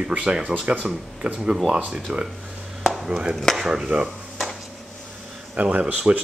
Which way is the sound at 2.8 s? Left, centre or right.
Centre.